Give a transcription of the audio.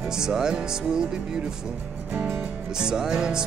The silence will be beautiful. The silence.